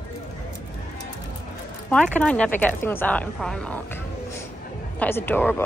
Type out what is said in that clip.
Why can I never get things out in Primark? That is adorable.